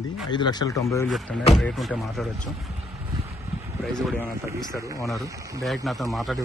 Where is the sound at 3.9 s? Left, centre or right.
Centre.